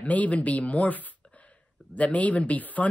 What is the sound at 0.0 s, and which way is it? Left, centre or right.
Speech, left.